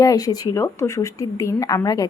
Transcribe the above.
এসেছিল, তো ষষ্ঠীর দিন আমরা গেছি।